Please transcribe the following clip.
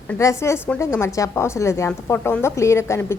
Dress వేసుకుంటే ఇంకా మరి చెప్పవసరం లేదు, ఎంత పొట్ట ఉందో క్లియర్గా కనిపించింది.